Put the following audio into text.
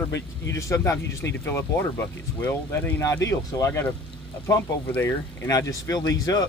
But sometimes you just need to fill up water buckets. Well, that ain't ideal. So I got a pump over there, and I just fill these up.